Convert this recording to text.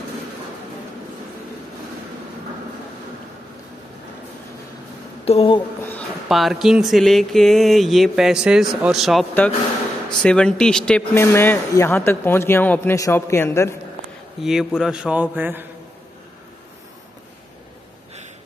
तो पार्किंग से लेके ये पैसेज और शॉप तक 70 स्टेप में मैं यहाँ तक पहुँच गया हूँ अपने शॉप के अंदर। ये पूरा शॉप है।